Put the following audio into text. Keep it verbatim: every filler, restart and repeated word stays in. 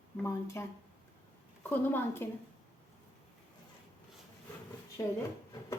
Manken. Konu mankeni. Şöyle.